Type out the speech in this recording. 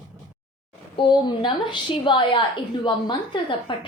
ಓಂ ನಮಃ ಶಿವಾಯ ಎನ್ನುವ ಮಂತ್ರದ ಪಠ.